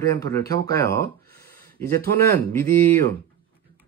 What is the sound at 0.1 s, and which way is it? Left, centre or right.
Speech, centre.